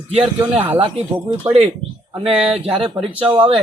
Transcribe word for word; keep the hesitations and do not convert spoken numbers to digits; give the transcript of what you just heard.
વિદ્યાર્થીઓને હાલાકી ભોગવવી પડી અને જ્યારે પરીક્ષાઓ આવે.